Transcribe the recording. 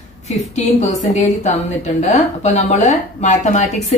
15% തന്നിട്ടുണ്ട്. അപ്പൊ നമ്മള് മാത്തമാറ്റിക്സിൽ.